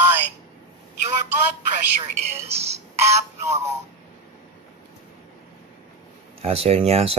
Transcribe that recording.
Your blood pressure is abnormal. Hasilnya.